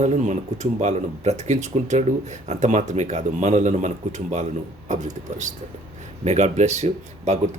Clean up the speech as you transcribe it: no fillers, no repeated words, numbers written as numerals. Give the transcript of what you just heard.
మన కుటుంబాలను బ్రతికించుకుంటాడు. అంత మాత్రమే కాదు, మనలను మన కుటుంబాలను అభివృద్ధి పరుస్తాడు. May God bless you. బాగా.